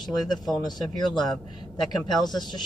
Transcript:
The fullness of your love that compels us to